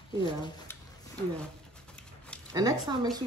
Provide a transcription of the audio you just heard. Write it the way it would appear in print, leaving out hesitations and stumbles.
Yeah. Yeah. And next time, make sure